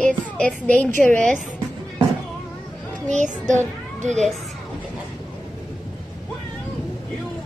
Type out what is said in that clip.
It's dangerous. Please don't do this.